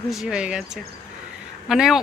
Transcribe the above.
খুশি হয়ে গেছে। মানে।